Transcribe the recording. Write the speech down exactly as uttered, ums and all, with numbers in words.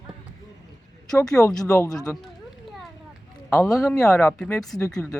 Çok yolcu doldurdun. Allah'ım ya Rabbim, hepsi döküldü.